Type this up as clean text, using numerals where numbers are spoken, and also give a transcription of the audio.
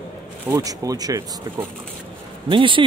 Лучше получается стыковка. Нанеси.